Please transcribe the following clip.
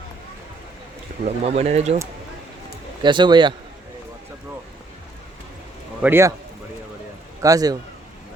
બ્લોગમાં બને રહેજો. कैसे हो भैया? बढ़िया। बढ़िया बढ़िया। कहाँ से हो?